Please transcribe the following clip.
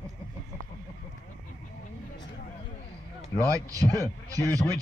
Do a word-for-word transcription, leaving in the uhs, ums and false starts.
Right, choose which.